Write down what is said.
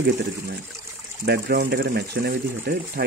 ගෙදරදිම. Background එකට match වෙන විදිහට.